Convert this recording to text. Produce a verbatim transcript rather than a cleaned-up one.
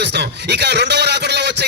చూస్తాం. ఇక రెండవ రాకడలో వచ్చే.